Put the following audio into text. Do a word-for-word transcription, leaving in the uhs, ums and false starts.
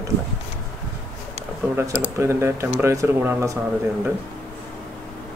അപ്പോൾ ഇവിടെ ചിലപ്പോൾ ഇതിന്റെ ടെമ്പറേച്ചർ കൂടാനുള്ള സാധ്യതയുണ്ട്.